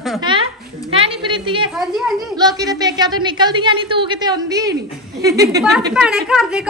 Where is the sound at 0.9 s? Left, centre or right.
Centre.